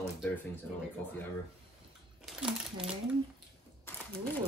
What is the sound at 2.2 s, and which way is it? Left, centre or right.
Crumpling, centre.